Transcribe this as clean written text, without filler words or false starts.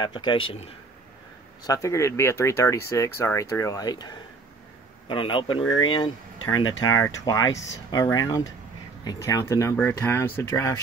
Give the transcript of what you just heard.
Application. So I figured it'd be a 336 or a 308. But on an open rear end, turn the tire twice around and count the number of times the drive